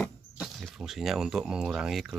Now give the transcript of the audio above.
Ini fungsinya untuk mengurangi.